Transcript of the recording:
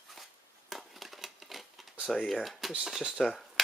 So yeah, it's just a